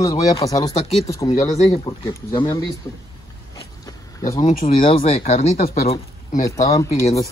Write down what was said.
Les voy a pasar los taquitos, como ya les dije, porque pues ya me han visto. Ya son muchos videos de carnitas, pero me estaban pidiendo ese